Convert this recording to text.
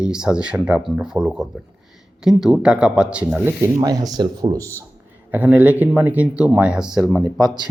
সাজেশনটা আপনারা ফলো করবেন। কিন্তু টাকা পাচ্ছি না, লেকিন মাই হাসেল ফুলুস। এখানে লেকিন মানে কিন্তু, মাই হাসেল মানে পাচ্ছি।